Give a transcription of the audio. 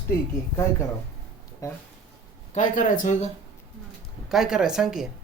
ठीक आहे, काय करावं? हा? काय करायचं होय का? काय करायचं सांग की.